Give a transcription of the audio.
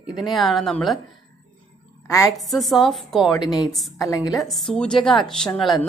ഇതിനെയാണ് നമ്മൾ axis of coordinates അല്ലെങ്കിൽ സൂചക അക്ഷങ്ങളെന്ന്.